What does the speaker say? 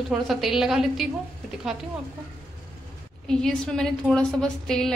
थोड़ा सा तेल लगा लेती हूँ, फिर दिखाती हूँ आपको। ये इसमें मैंने थोड़ा सा बस तेल।